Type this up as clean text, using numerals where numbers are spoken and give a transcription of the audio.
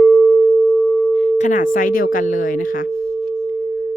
ขนาดไซส์เดียวกันเลยนะคะ